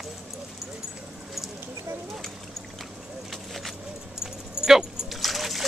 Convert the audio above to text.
Go!